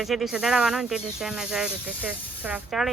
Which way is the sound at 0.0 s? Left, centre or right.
Centre.